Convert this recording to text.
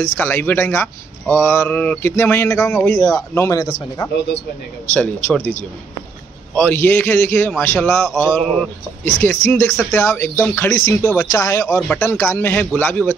इसका live wait आएगा। और कितने महीने का होगा? वही 9 महीने 10 महीने का। 9-10 महीने का। चलिए छोड़ दीजिए। और ये एक है देखिए माशाल्लाह, और इसके सिंग देख सकते हैं आप, एकदम खड़ी सिंग पे बच्चा है और बटन कान में है, गुलाबी बच्चा।